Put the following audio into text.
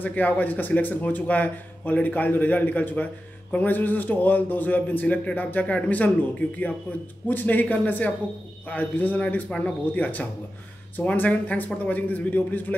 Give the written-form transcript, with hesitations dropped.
से क्या होगा, जिसका सिलेक्शन हो चुका है ऑलरेडी, कल जो रिजल्ट निकल चुका है, congratulation to all those who have been selected। आप जाकर एडमिशन लो, क्योंकि आपको कुछ नहीं करने से आपको बिजनेस एनालिटिक्स पढ़ना बहुत ही अच्छा होगा। So once again, thanks for the watching this video. Please do।